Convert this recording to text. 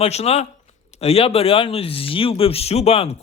Смачна, я би реально з'їв би всю банку.